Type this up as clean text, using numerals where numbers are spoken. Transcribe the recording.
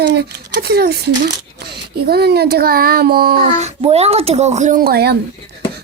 하트를 하겠습니다. 이거는요, 제가 뭐 모양 같은 거 그런 거예요.